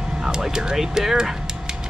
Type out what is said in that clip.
I like it right there.